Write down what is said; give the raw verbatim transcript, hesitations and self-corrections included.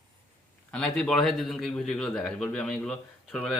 আর না তুই বড় হয়ে দিদুনকে এই ভিডিওগুলো দেখাস, বলবি আমি এগুলো ছোটবেলায়।